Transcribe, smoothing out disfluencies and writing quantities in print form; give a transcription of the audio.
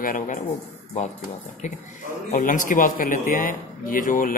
वगैरह वगैरह, वो बात की बात है, ठीक है। और लंग्स की बात कर लेते हैं। ये जो